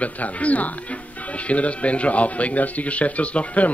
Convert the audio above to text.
Tanzen? Nein. Ich finde das Banjo aufregender als die Geschäfte des Lord.